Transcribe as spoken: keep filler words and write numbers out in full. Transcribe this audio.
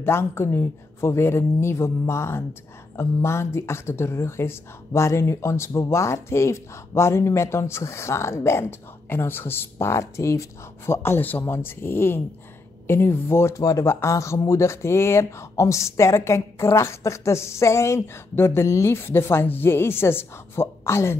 Danken u voor weer een nieuwe maand. Een maand die achter de rug is, waarin u ons bewaard heeft, waarin u met ons gegaan bent en ons gespaard heeft voor alles om ons heen. In uw woord worden we aangemoedigd, Heer, om sterk en krachtig te zijn door de liefde van Jezus voor allen.